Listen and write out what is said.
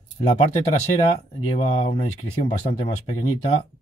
La parte trasera lleva una inscripción bastante más pequeñita.